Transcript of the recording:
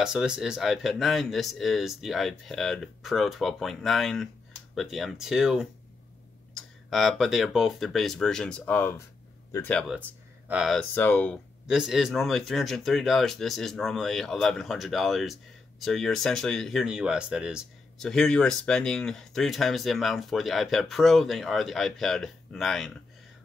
So this is iPad 9. This is the iPad Pro 12.9 with the M2. But they are both the base versions of their tablets. So this is normally $330. This is normally $1,100. So you're essentially, here in the US, that is. So here you are spending 3 times the amount for the iPad Pro than you are the iPad 9.